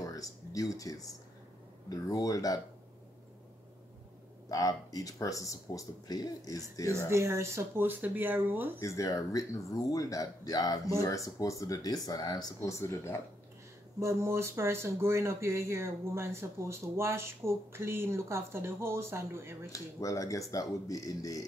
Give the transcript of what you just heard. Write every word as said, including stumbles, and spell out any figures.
Duties, the role that uh, each person is supposed to play. Is there a, Is there supposed to be a role? Is there a written rule that uh, you are supposed to do this and I'm supposed to do that? But most person growing up here, here, a woman supposed to wash, cook, clean, look after the house, and do everything. Well, I guess that would be in the